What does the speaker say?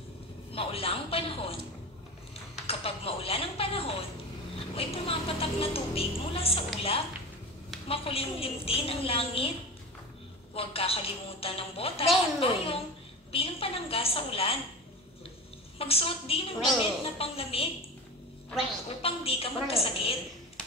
Maulang panahon. Kapag maulan ang panahon, may pumapatak na tubig mula sa ulap. Makulimlim din ang langit. Huwag kakalimutan ng bota at payong bilang panangga sa ulan. Magsuot din ng damit na panglamig upang di ka magkasakit.